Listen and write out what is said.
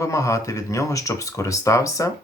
Вимагати від нього, щоб скористався.